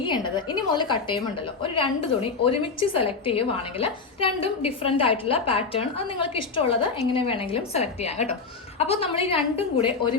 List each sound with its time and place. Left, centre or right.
0.0 s a woman's voice: centre